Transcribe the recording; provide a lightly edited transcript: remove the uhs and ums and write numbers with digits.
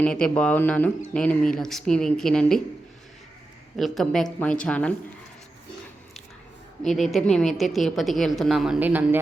నేనైతే బాగున్నాను. నేను మీ Lakshmi వెంకీనండి. Welcome back my channel. ఇదైతే మేమైతే తిరుపతికి వెళ్తున్నామండి. నంద్యాల.